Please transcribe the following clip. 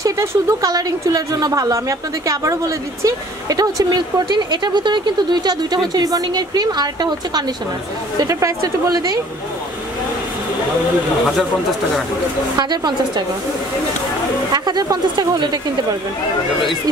সেটা শুধু কালারিং চুলের জন্য ভালো। আমি আপনাদেরকে আবারও বলে দিচ্ছি, এটা হচ্ছে মিল্ক প্রোটিন। এটার ভিতরে কিন্তু দুইটা হচ্ছে রিবন্ডিং এর ক্রিম আর একটা হচ্ছে কন্ডিশনার। তো এটার প্রাইসটা একটু বলে দিই। 1050 টাকা রাখবেন। 1050 টাকা, 1050 টাকা হলে এটা কিনতে পারবেন।